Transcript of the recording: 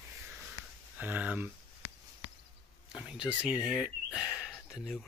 I mean, just see it here, the new.